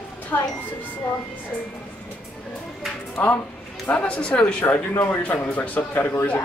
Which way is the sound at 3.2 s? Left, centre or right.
Left.